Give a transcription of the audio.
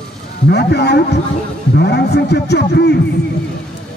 Not out. 2 run संख्या 24।